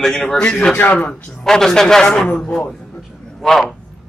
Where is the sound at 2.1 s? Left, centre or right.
Left.